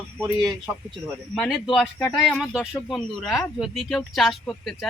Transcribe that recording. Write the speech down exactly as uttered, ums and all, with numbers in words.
পরিয়ে সবকিছু ধরে। মানে দশ কাঠায় আমার দর্শক বন্ধুরা যদি কেউ চাষ করতে চায়।